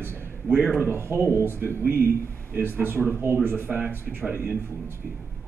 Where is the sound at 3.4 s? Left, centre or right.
Right.